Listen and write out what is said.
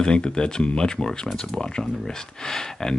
Think that that's a much more expensive watch on the wrist. And